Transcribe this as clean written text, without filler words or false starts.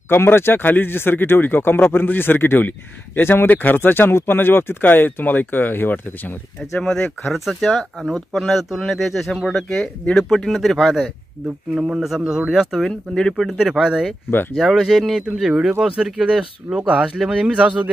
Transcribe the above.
कमराच्या खाली जी सरकी ठेवली किंवा कमरापर्यंत जी सरकी ठेवली, याच्यामध्ये खर्चाच्या आणि उत्पन्नाच्या बाबतीत काय तुम्हाला एक हे वाटतं त्याच्यामध्ये? याच्यामध्ये खर्चाच्या आणि उत्पन्नाच्या तुलनेत याच्या 100% दीडपटीनं तरी फायदा आहे. दुपटीनं म्हणणं समजा थोडं जास्त होईल, पण दीडपटीनं तरी फायदा आहे. ज्यावेळेस यांनी तुमचे व्हिडिओ पाहून सर केले, लोक हसले, म्हणजे मीच हसलो.